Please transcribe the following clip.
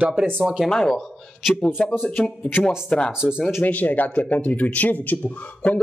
Então a pressão aqui é maior. Tipo, só para te mostrar, se você não tiver enxergado que é contraintuitivo, tipo, quando